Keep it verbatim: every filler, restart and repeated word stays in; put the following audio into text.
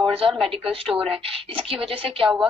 और medical store है। इसकी वजह से क्या हुआ?